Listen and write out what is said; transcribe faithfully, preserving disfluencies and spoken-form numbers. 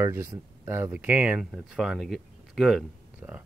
Just out of the can, it's fine to get, it's good. So.